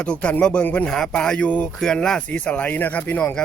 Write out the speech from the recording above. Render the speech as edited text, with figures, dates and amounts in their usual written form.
ทุกท่านมาเบิงเพิ่นหาปลาอยู่เขื่อนราศีสไลด์นะครับ พี่น้องครับ